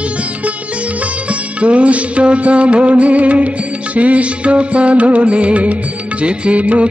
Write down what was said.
দুষ্ট দমনে শিষ্ট পালনে যেতে।